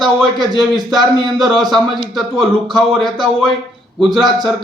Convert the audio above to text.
હોય કે જે વિસ્તારની અંદર અસામાજિક તત્વો લુખ્ખાઓ રહેતા હોય, ગુજરાત સરકાર.